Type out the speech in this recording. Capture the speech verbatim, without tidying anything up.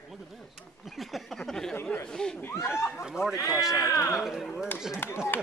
Look at this. I'm already cross-eyed. Don't make it any worse.